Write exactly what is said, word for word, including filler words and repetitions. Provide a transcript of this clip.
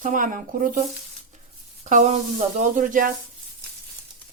Tamamen kurudu. Kavanozumuza dolduracağız.